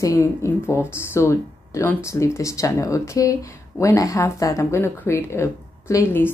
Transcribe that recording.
Involved, so don't leave this channel, okay? When I have that, I'm going to create a playlist.